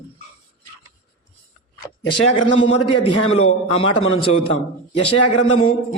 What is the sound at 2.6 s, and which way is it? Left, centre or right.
Speech, left.